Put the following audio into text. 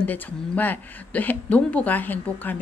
근데 정말 또 농부가 행복하면.